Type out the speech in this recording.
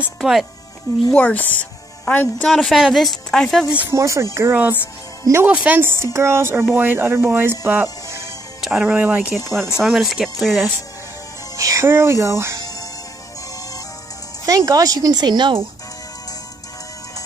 But worse. I'm not a fan of this. I feel this is more for girls. No offense to girls or boys, other boys, but I don't really like it. But so I'm gonna skip through this. Here we go. Thank gosh you can say no.